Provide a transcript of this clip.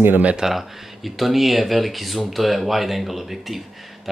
mm. I to nije veliki zoom, to je wide angle objektiv.